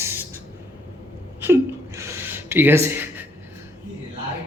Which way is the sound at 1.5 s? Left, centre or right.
Centre.